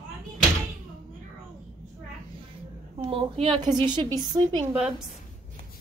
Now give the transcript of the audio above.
I mean, I am literally trapped in my room. Well, yeah, because you should be sleeping, Bubs.